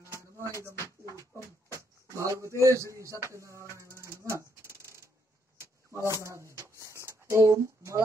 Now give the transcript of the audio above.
नमः। इदं पुष्पं भगवते श्री सत्यनारायणाय नमः। माला चढ़ा दें। ओम।